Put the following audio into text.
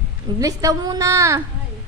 Bless daw muna.